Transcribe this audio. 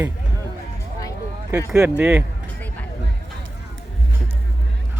คึกคื้นดี